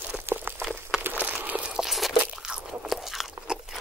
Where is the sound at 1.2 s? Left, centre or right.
Right.